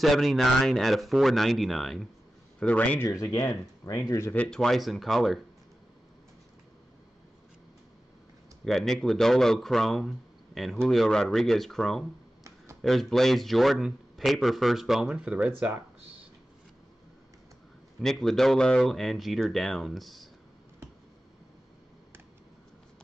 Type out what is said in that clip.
279 out of 499 for the Rangers. Again, Rangers have hit twice in color. We got Nick Lodolo Chrome and Julio Rodriguez Chrome. There's Blaze Jordan, paper first Bowman for the Red Sox. Nick Lodolo and Jeter Downs.